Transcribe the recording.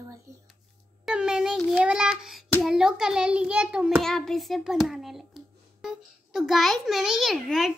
तो मैंने ये वाला येलो कलर लिया, तो मैं अब इसे बनाने लगी। तो गाइस मैंने ये रेड।